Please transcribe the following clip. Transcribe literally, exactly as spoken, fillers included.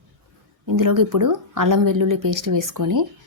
ఇందులోకి ఇప్పుడు అల్లం వెల్లుల్లి పేస్ట్ వేసుకొని.